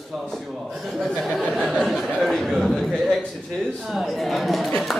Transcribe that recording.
Class you are. Very good. Okay, X it is. Oh, yeah.